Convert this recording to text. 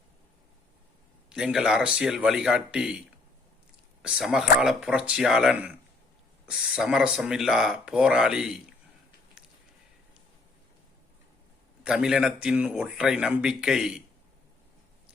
எங்கள் அரசியல் வழிகாட்டி, சமகால புரட்சியாளன், சமரசமில்லா போராளி, தமிழினத்தின் ஒற்றை நம்பிக்கை.